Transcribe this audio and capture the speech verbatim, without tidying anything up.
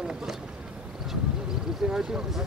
I think this is.